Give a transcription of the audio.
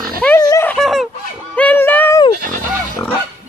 Hello! Hello!